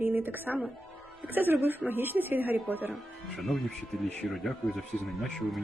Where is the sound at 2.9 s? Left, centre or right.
Centre.